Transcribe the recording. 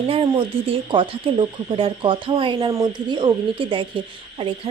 আয়নার মধ্যে দিয়ে কথাকে লক্ষ্য করে, আর কথাও আয়নার মধ্যে দিয়ে অগ্নিকে দেখে। আর এখানে।